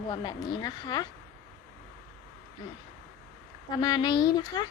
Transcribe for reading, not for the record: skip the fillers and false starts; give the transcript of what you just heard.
วมๆแบบนี้นะคะ ประมาณนี้นะคะ